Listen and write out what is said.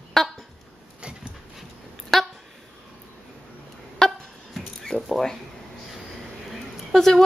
Up. Up. Up. Good boy. Was it?